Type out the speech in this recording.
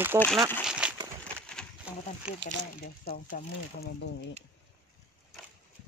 กกเนาะ เอาบ่ทันเก็บก็ได้ เดี๋ยวสองสามมื้อค่อยมาเบิ่งอีก